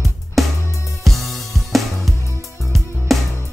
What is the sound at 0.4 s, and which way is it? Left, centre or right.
Music, centre.